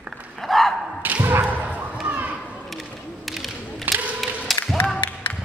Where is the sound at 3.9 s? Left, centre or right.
Right.